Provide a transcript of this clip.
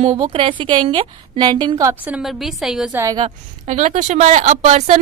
Mobocracy कहेंगे। 19 का option number B सही हो जाएगा। अगला क्वेश्चन हमारा, अ पर्सन